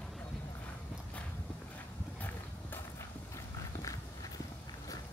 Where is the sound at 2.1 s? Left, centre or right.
Left.